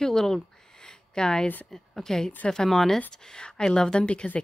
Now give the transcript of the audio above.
Cute little guys. Okay, so if I'm honest, I love them because they